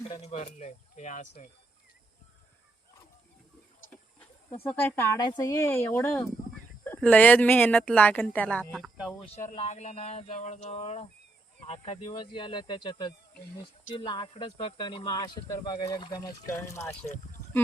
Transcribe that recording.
लाकडाने भरलंय हे असं. कसं काय काढायचं ये एवढं? लयच मेहनत लागन त्याला आता. इतका उशीर लागला ना, जवळजवळ अख्खा दिवस गेला त्याच्यातच. नुसती लाकडच फक्त आणि मासे तर बघा एकदमच कमी मासे.